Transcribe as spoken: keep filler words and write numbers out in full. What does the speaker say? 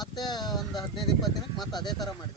ಮತ್ತೆ ಒಂದು ಹದಿನೈದು ಇಪ್ಪತ್ತು ದಿನಕ್ಕೆ ಮತ್ತೆ ಅದೇ ಥರ ಮಾಡಿದೆ.